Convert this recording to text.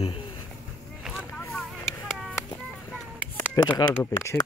Peb rov qab los rau pem tsheb.